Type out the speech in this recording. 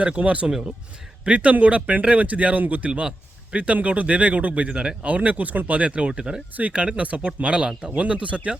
ಕುಮಾರಸ್ವಾಮಿ ಅವರು ಪ್ರೀತಮ್ ಗೌಡ ಪೆನ್ಡ್ರೈವ್ ಹಂಚಿದ್ ಯಾರೋ ಒಂದು ಗೊತ್ತಿಲ್ವಾ? ಪ್ರೀತಮ್ ಗೌಡರು ದೇವೇಗೌಡರಿಗೆ ಬೈದಿದ್ದಾರೆ, ಅವ್ರನ್ನೇ ಕೂರ್ಸ್ಕೊಂಡು ಪಾದಯಾತ್ರೆ ಹೊರಟಿದ್ದಾರೆ. ಸೊ ಈ ಕಾರಣಕ್ಕೆ ನಾವು ಸಪೋರ್ಟ್ ಮಾಡಲ್ಲ ಅಂತ. ಒಂದಂತೂ ಸತ್ಯ.